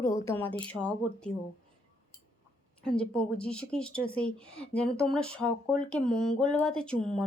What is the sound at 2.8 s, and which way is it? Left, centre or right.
Speech, centre.